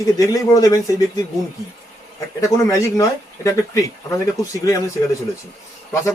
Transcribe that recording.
দেখলেই বলে দেবেন সেই ব্যক্তির গুণ কি। এটা কোনো ম্যাজিক নয়, এটা একটা ট্রিক, আপনাদেরকে খুব শীঘ্রই আমি শেখাতে চলেছি। তো আশা